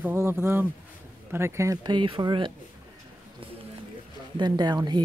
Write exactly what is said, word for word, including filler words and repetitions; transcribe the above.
All of them, but I can't pay for it. Then down here.